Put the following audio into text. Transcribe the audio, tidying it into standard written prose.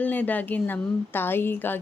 ಮೊದಲನೇದಾಗಿ ನಮ್ಮ ತಾಯಿಗಾಗಿ.